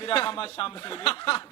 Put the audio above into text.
Bir rakam aşağı mı söylüyor?